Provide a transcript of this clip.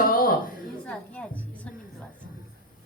인사해야지. 손님들 와서.